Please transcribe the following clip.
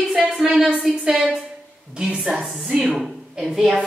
6x minus 6x gives us 0, and therefore